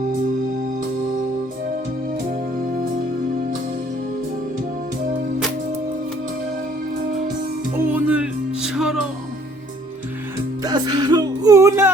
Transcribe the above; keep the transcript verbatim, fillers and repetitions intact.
오늘처럼 따사로운.